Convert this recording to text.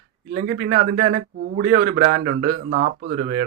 ഇല്ലെങ്കിൽ പിന്നെ അതിന്റെ തന്നെ കൂടിയ ഒരു ബ്രാൻഡുണ്ട് 40 രൂപയുടെ.